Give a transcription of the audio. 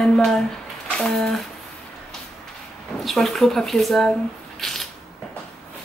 Einmal, ich wollte Klopapier sagen.